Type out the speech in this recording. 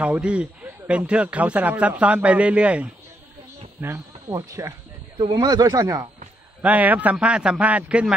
เขาที่เป็นเทือกเขาสลับซับซ้อนไปเรื่อยๆนะ 我天，这我们那头上去啊？ ว่าไงครับสัมภาษณ์ขึ้นมา。